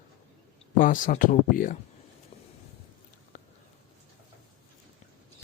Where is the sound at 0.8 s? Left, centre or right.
Left.